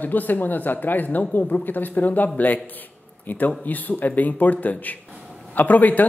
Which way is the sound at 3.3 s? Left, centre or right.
Left.